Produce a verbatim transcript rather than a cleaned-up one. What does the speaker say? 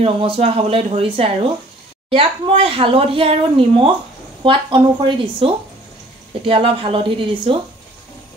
ৰঙচুৱা হ'বলৈ ধৰিছে আৰু। ইয়াত মই হালধি আৰু নিমখ সোৱাদ অনুসৰি দিছোঁ। এতিয়া অলপ হালধি দি দিছোঁ।